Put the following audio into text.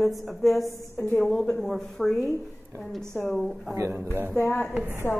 Of this and being a little bit more free. And so We'll get into that. That itself.